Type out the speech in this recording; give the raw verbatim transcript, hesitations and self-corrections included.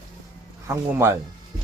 한국말.